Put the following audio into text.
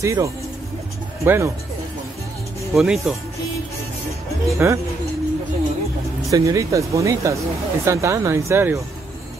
Ciro. Bueno, bonito. ¿Eh? Señoritas bonitas en Santa Ana, en serio.